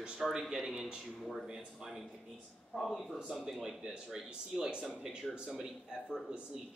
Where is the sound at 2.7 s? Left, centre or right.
Centre.